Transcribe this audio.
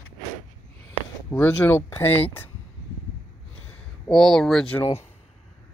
Original paint, all original.